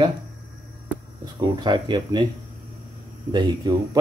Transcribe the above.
उसको उठा के अपने दही के ऊपर।